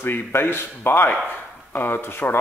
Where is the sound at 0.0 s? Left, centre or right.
Left.